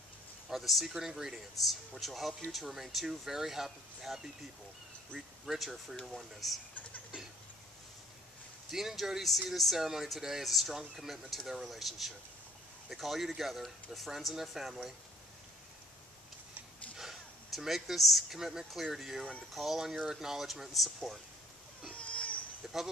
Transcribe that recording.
Are the secret ingredients, which will help you to remain two very happy, happy people, richer for your oneness. Dean and Jody see this ceremony today as a strong commitment to their relationship. They call you together, their friends and their family, to make this commitment clear to you and to call on your acknowledgement and support. They publicly